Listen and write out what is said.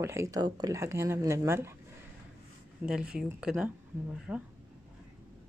والحيطة وكل حاجة هنا من الملح. ده ال view كده من بره.